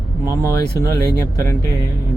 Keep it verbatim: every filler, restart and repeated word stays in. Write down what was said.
మా అమ్మ వయసు ఉన్న వాళ్ళు ఏం చెప్తారంటే.